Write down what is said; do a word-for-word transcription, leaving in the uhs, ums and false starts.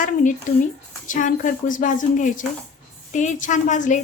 चार मिनिट तुम्ही छान खरपूस भाजून घ्यायचे. ते छान भाजले.